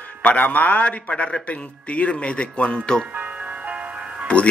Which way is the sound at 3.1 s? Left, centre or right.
Right.